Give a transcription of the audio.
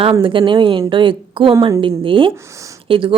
అందుకనే ఏంటో ఎక్కువ మండింది. ఇదిగో.